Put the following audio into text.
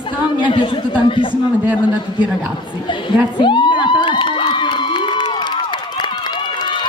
Mi è piaciuto tantissimo vederlo da tutti i ragazzi. Grazie mille, una applauso a Sonia Ferlini.